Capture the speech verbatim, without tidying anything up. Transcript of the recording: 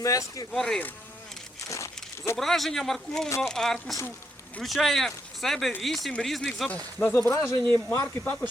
Внески тварин. Зображення маркованого аркушу включає в себе вісім різних зоб... На зображенні марки також.